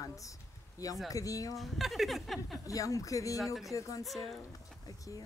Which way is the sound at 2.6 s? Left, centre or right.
Left.